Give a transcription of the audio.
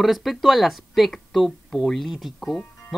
Respecto al aspecto político, ¿no?